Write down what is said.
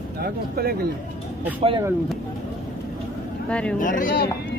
பாரு இவங்க ரெண்டு பேரும்.